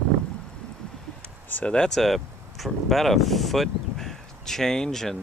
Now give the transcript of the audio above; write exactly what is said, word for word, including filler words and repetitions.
So that's a about a foot change in.